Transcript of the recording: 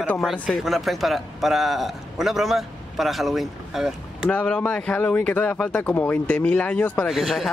Tomarse. Una prank para una broma para Halloween. A ver. Una broma de Halloween que todavía falta como 20,000 años para que sea.